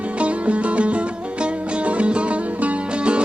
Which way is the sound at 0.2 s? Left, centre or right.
Right.